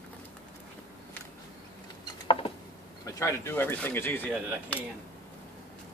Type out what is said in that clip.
I try to do everything as easy as I can.